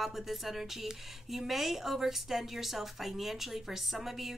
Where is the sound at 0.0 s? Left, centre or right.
Centre.